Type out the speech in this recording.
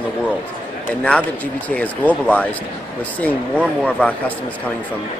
The world. And now that GBTA is globalized, we're seeing more and more of our customers coming from